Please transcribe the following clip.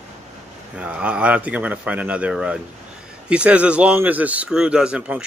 I think I'm going to find another. He says as long as the screw doesn't puncture.